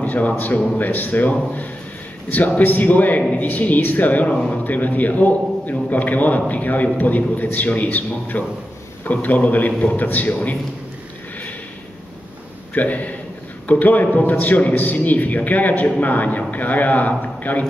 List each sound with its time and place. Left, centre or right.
0.0 s a sound: left
0.7 s a man's voice: left
2.3 s a man's voice: left
4.3 s speech: centre
4.6 s a man's voice: left
9.9 s a man's voice: left
12.7 s a man's voice: left